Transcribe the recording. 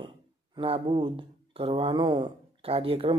નાબૂદ કરવાનો કાર્યક્રમ.